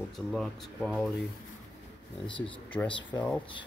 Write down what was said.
Deluxe quality. This is dress felt.